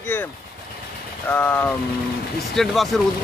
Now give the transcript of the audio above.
State বাসের।